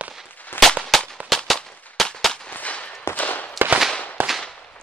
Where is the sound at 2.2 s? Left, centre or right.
Centre.